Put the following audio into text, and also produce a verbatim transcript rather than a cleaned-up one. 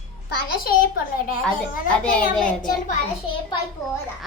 പല ഷേപ്പ് ഉണ്ട് കേട്ടോ. അതെ, അതെ, അതെ, അതെ. പല ഷേപ്പായി പോയതാ.